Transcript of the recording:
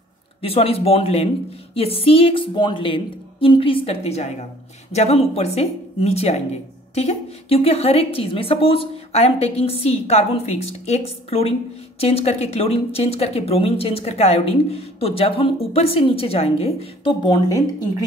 This one is bond length. ये CX bond length increase करते जाएगा जब हम ऊपर से नीचे आएंगे, ठीक है, क्योंकि हर एक चीज में suppose I am taking C carbon fixed, X fluorine, change करके क्लोरीन, चेंज करके ब्रोमीन, चेंज करके आयोडीन, तो जब हम ऊपर से नीचे जाएंगे तो bond length increase.